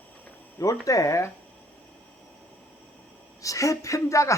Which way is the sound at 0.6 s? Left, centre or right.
Left.